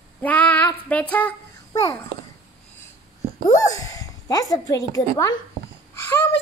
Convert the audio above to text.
That's better. Well, ooh, that's a pretty good one. How much?